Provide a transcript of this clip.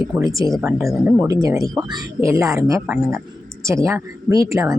குளித்து இது பண்ணுறது வந்து முடிஞ்ச வரைக்கும் எல்லாருமே பண்ணுங்கள். சரியா? வீட்டில் வந்து.